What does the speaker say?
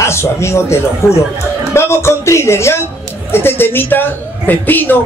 Amigo, te lo juro. Vamos con Thriller, ¿ya? Este temita, Pepino.